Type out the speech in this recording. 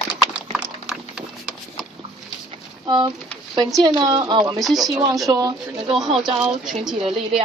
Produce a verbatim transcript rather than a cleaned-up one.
呃，本届呢，呃，我们是希望说能够号召群体的力量。